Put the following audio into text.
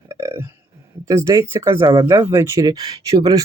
Та, здається, казала, да, ввечері, що прийшла.